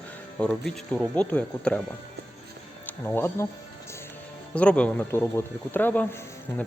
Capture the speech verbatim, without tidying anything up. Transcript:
Робіть ту роботу, яку треба. Ну ладно. Зробили ми ту роботу, яку треба. Вони.